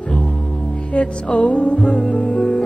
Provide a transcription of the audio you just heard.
It's over.